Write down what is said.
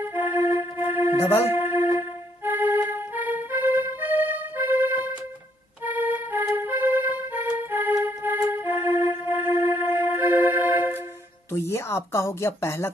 Double. तो ये आपका हो गया पहला।